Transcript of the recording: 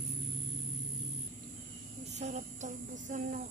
Ang sarap talbusan ng